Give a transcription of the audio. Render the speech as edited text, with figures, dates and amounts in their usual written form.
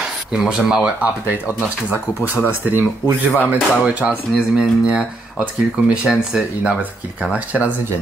I może mały update odnośnie zakupu SodaStream. Używamy cały czas, niezmiennie, od kilku miesięcy i nawet kilkanaście razy dziennie.